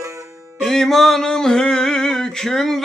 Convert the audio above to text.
İmanım hüküm.